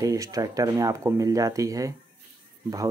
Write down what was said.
इस ट्रैक्टर में आपको मिल जाती है। बहुत।